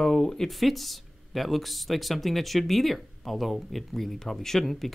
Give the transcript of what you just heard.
it fits. That looks like something that should be there, although it really probably shouldn't.